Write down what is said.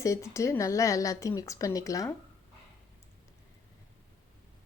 சேர்த்துட்டு நல்லா எல்லாத்தையும் மிக்ஸ் பண்ணிக்கலாம்.